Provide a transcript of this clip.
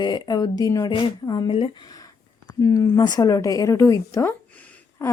ಉದ್ದಿನವಡೆ, ಆಮೇಲೆ ಮಸಾಲೆ ವಡೆ ಎರಡೂ ಇತ್ತು.